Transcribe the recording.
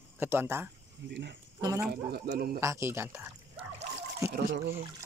Kadtuan ta? Hindi na. Naman ang? Dalom na. Ah, kay ganta. Ro, ro, ro.